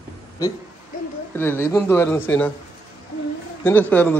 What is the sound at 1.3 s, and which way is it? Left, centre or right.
A man's voice, centre.